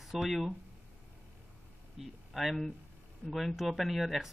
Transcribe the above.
Show you. I am going to open here.